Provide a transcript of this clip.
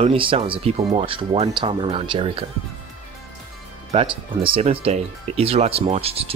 Only sounds the people marched one time around Jericho. But on the seventh day, the Israelites marched to